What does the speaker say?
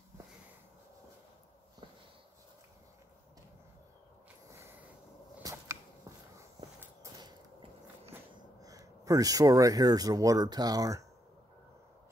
Pretty sure right here is the water tower.